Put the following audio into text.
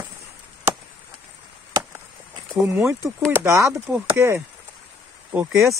Com muito cuidado, porque